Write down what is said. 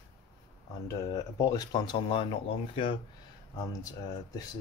And I bought this plant online not long ago, and this